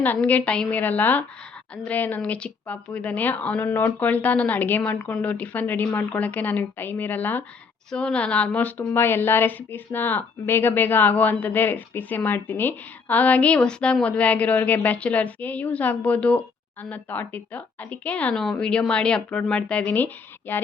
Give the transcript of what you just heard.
ನನಗೆ ಟೈಮ್ ಇರಲ್ಲ. ಅಂದರೆ ನನಗೆ ಚಿಕ್ಕ ಪಾಪು ಇದ್ದಾನೆ, ಅವನನ್ನು ನೋಡ್ಕೊಳ್ತಾ ನಾನು ಅಡುಗೆ ಮಾಡಿಕೊಂಡು ಟಿಫನ್ ರೆಡಿ ಮಾಡ್ಕೊಳ್ಳೋಕ್ಕೆ ನನಗೆ ಟೈಮ್ ಇರಲ್ಲ. ಸೊ ನಾನು ಆಲ್ಮೋಸ್ಟ್ ತುಂಬ ಎಲ್ಲ ರೆಸಿಪೀಸ್ನ ಬೇಗ ಬೇಗ ಆಗುವಂಥದ್ದೇ ರೆಸಿಪೀಸೇ ಮಾಡ್ತೀನಿ. ಹಾಗಾಗಿ ಹೊಸ್ದಾಗಿ ಮದುವೆ ಆಗಿರೋರಿಗೆ, ಬ್ಯಾಚುಲರ್ಸ್ಗೆ ಯೂಸ್ ಆಗ್ಬೋದು ಅನ್ನೋ ಥಾಟ್ ಇತ್ತು. ಅದಕ್ಕೆ ನಾನು ವಿಡಿಯೋ ಮಾಡಿ ಅಪ್ಲೋಡ್ ಮಾಡ್ತಾಯಿದ್ದೀನಿ. ಯಾರಿಗೆ.